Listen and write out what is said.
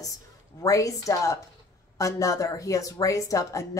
Raised up another. He has raised up another.